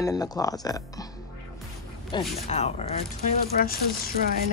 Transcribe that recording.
In the closet. And our toilet brush is dry.